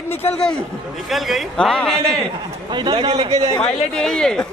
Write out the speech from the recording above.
निकल गई, निकल गई। नहीं, नहीं, नहीं। लेके जाएंगे। पायलट यही है।